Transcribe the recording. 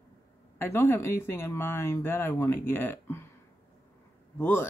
I don't have anything in mind that I want to get, but